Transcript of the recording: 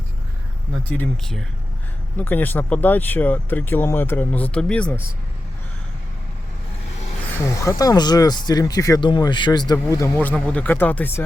На Теремки. Ну, конечно, подача 3 кілометри, но зато бізнес. Фух, а там же з Теремків, я думаю, щось де буде, можна буде кататися.